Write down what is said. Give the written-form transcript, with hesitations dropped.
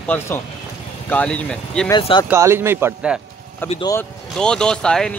परसों कॉलेज में, ये मेरे साथ कॉलेज में ही पढ़ता है। अभी दो दोस्त आए नहीं।